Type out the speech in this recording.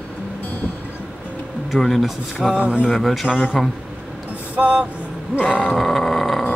Julian ist jetzt gerade am Ende der Welt schon angekommen.